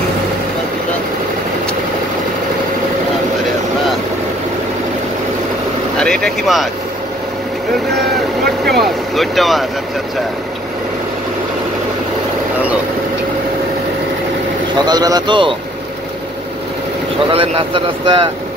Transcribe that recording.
আর এটা কি মাছ? লইট্টা মাছ। আচ্ছা আচ্ছা, ভালো। সকালবেলা তো সকালের নাস্তা টাস্তা।